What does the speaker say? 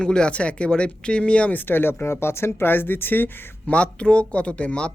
গুলি আছে একেবারে প্রিমিয়াম স্টাইলে আপনারা পাচ্ছেন। প্রাইস দিচ্ছি মাত্র কততে?